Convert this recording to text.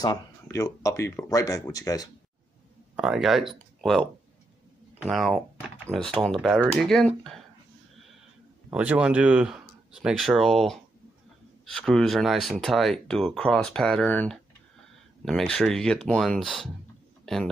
On. I'll be right back with you guys. Alright guys, well, now I'm installing the battery again. What you want to do is make sure all screws are nice and tight. Do a cross pattern and make sure you get ones in.